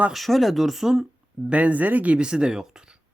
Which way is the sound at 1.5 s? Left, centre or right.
Right.